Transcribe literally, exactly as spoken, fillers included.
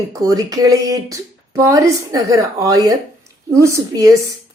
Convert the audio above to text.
கோரிக்கைகளை ஏற்று பாரிஸ் நகர ஆயர் யூசுபியஸ்.